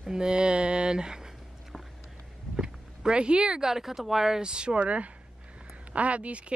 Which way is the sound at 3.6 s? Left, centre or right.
Centre.